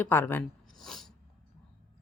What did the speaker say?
পারবেন।